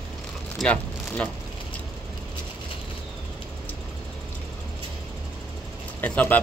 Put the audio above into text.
No, no. It's not bad.